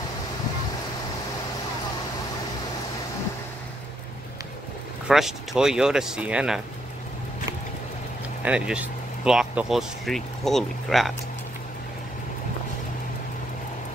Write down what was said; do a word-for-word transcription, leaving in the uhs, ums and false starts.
Crushed Toyota Sienna. And it just blocked the whole street. Holy crap.